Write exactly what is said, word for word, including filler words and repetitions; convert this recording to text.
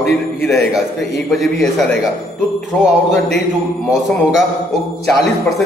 ही रहेगा, इस पे एक बजे भी ऐसा रहेगा। तो थ्रू आउट the day जो मौसम होगा वो चालीस परसेंट।